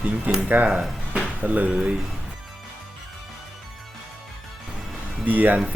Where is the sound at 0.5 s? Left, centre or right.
Right.